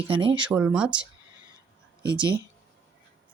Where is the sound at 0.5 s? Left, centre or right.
Centre.